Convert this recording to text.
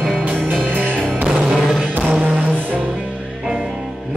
But we're out of.